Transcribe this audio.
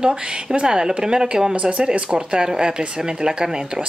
Y pues nada, lo primero que vamos a hacer es cortar precisamente la carne en trozos.